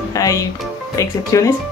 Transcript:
Hay excepciones.